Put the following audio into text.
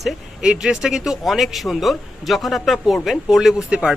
এই ড্রেসটা কিন্তু অনেক সুন্দর, যখন আপনারা পরবেন, পরলে বুঝতে পারবেন।